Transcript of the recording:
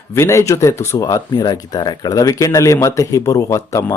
ವಿನಯ್ ಜೊತೆ ತುಸು ಆತ್ಮೀಯರಾಗಿದ್ದಾರೆ. ಕಳೆದ ವೀಕೆಂಡ್ನಲ್ಲಿ ಮತ್ತೆ ಇಬ್ಬರು ತಮ್ಮ